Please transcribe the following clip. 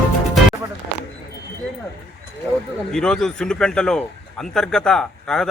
ఈరోజు సున్నిపెంటలో అంతర్గత రహదారి.